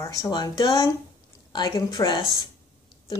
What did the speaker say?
So I'm done. I can press the